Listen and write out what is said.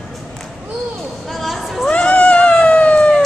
Ooh, that last was.